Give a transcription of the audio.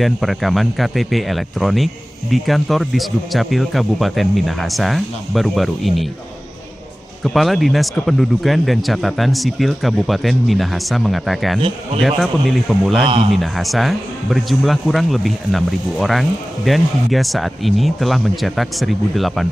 Dan perekaman KTP elektronik di kantor Disdukcapil Kabupaten Minahasa, baru-baru ini. Kepala Dinas Kependudukan dan Catatan Sipil Kabupaten Minahasa mengatakan, data pemilih pemula di Minahasa berjumlah kurang lebih 6.000 orang, dan hingga saat ini telah mencetak 1.800